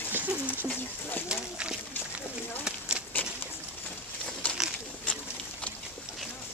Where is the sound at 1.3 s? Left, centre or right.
Centre.